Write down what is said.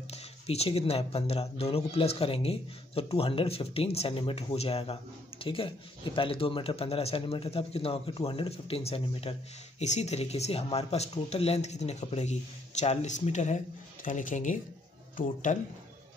पीछे कितना है 15, दोनों को प्लस करेंगे तो 215 सेंटीमीटर हो जाएगा। ठीक है, ये पहले 2 मीटर 15 सेंटीमीटर था, अब कितना हो गया 215 सेंटीमीटर। इसी तरीके से हमारे पास टोटल लेंथ कितने कपड़े की 40 मीटर है, तो यहाँ लिखेंगे टोटल।